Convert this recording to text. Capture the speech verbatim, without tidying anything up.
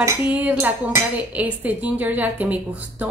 Compartir la compra de este Ginger Jar que me gustó.